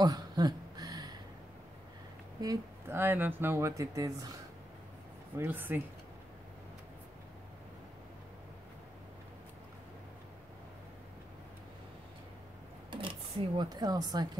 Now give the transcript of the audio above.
I don't know what it is. We'll see. Let's see what else I